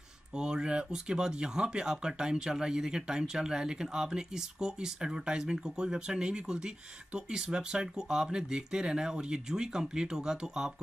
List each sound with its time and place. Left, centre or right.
0.4 s speech: centre